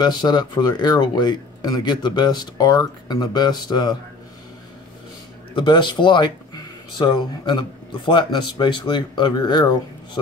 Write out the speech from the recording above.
Best setup for their arrow weight and to get the best arc and the best flight. So, and the flatness basically of your arrow.